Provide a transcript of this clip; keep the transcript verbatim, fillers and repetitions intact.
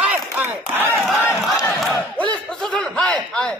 ହାୟ ହାୟ, ପୁଲିସ ପ୍ରଶାସନ ହାୟ ହାୟ।